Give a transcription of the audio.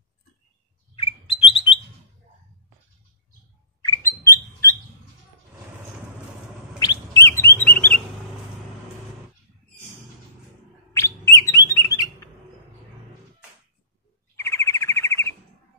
(no speech)